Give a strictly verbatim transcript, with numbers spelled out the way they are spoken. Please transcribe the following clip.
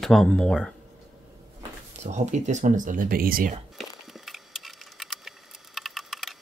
Come out more. So hopefully this one is a little bit easier.